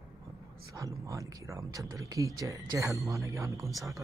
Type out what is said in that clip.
हनुमान की रामचंद्र की जय। जय हनुमान ज्ञान गुण सागर।